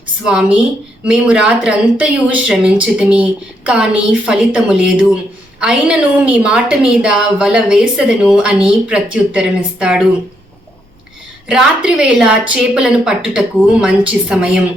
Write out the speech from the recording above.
స్వామి, మేము రాత్రంతయు శ్రమించితిమి, కానీ ఫలితము లేదు. అయినను మీ మాట మీద వల వేసెదను అని ప్రత్యుత్తరమిస్తాడు. రాత్రివేళ చేపలను పట్టుటకు మంచి సమయం.